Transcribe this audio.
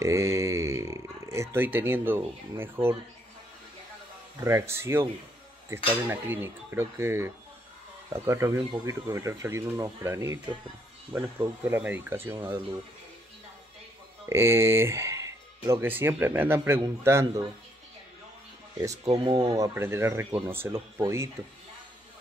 Estoy teniendo mejor reacción que estar en la clínica. Creo que acá también un poquito que me están saliendo unos granitos, pero bueno, es producto de la medicación. Lo que siempre me andan preguntando es cómo aprender a reconocer los pollitos.